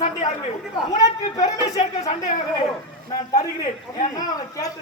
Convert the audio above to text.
சண்டையாகவே, உனக்கு பெருமை சேர்க்க சண்டையாகவே நான் தருகிறேன். ஏன்னா அவன் கேட்ட.